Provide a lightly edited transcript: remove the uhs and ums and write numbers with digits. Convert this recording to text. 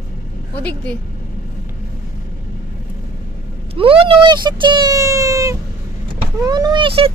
ওদিক দিয়ে। মনু এসেছে, মনু এসেছে।